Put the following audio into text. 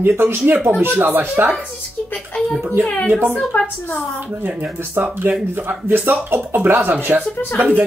Nie, to już nie pomyślałaś, tak? No Widzisz, Kitek, a ja nie, no zobacz no. No nie, wiesz co, nie, wiesz co, obrażam się. Przepraszam, Do widzenia.